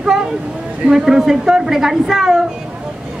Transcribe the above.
Nuestro sector precarizado.